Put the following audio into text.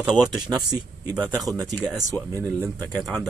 طورتش نفسي، يبقى تاخد نتيجة اسوأ من اللي انت كانت عندك.